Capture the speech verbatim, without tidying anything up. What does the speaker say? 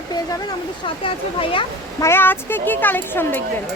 পেয়ে যাবেন। আমাদের সাথে আছে ভাইয়া। ভাইয়া, আজকে কি কালেকশন দেখবেন?